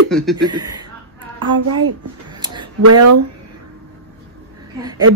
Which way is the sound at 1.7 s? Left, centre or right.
Right.